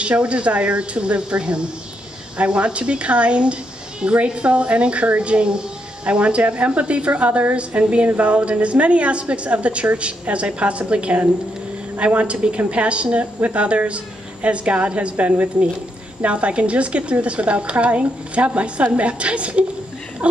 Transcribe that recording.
Show desire to live for Him. I want to be kind, grateful, and encouraging. I want to have empathy for others and be involved in as many aspects of the church as I possibly can. I want to be compassionate with others as God has been with me. Now, if I can just get through this without crying, to have my son baptize me.